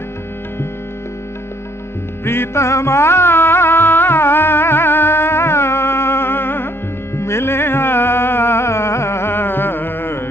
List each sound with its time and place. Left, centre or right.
2.2 s music: left